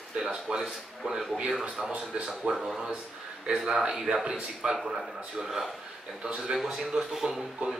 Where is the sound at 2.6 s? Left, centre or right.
Centre.